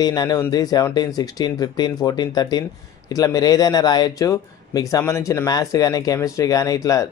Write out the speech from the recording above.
అని ఉంది. 17, 16, 15, 14, 13 ఇట్లా మీరు ఏదైనా రాయొచ్చు. మీకు సంబంధించిన మ్యాథ్స్ కానీ కెమిస్ట్రీ కానీ ఇట్లా.